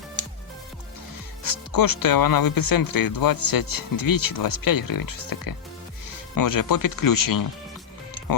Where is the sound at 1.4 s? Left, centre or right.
Left.